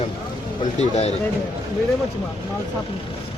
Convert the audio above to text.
पलटी डायरेक्ट. मिडियमच माल, माल साफ.